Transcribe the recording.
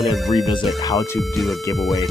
Revisit how to do a giveaway.